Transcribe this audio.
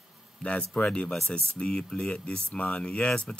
That's Pradiva says sleep late this morning. Yes, but